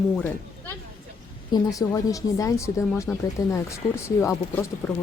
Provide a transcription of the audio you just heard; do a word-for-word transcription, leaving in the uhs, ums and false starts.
Мури. І на сьогоднішній день сюди можна прийти на екскурсію або просто прогулятися.